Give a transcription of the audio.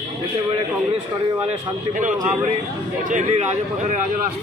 ଯେତେବେଳେ କଂଗ୍ରେସ କର୍ମୀମାନେ ଶାନ୍ତିପୂର୍ଣ୍ଣ ଭାବରେ ଦିଲ୍ଲୀ ରାଜପଥରେ ରାଜରାସ୍ତା।